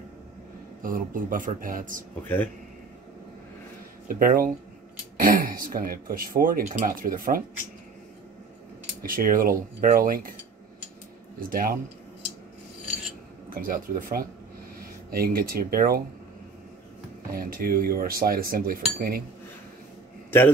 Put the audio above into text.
The little blue buffer pads. Okay. The barrel is going to push forward and come out through the front. Make sure your little barrel link is down. Comes out through the front. Now you can get to your barrel and to your slide assembly for cleaning. That is